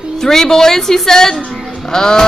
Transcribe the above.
Three boys, he said?